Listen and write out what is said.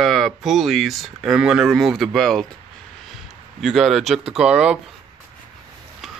Pulleys, and I'm gonna remove the belt. You gotta jack the car up.